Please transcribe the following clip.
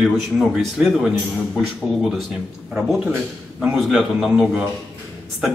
Очень много исследований, мы больше полугода с ним работали. На мой взгляд, он намного стабильнее.